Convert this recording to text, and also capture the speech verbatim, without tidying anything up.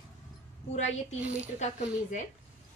पूरा ये तीन मीटर का कमीज है।